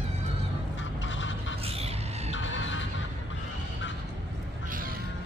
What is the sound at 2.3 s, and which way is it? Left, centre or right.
Goose, left.